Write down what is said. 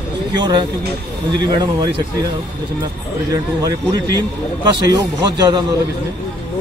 Secure है, क्योंकि मंजरी madam हमारी शक्ति है, जैसे मैं प्रेसिडेंट हूँ, हमारी पूरी टीम का सहयोग बहुत ज़्यादा मतलब इसमें।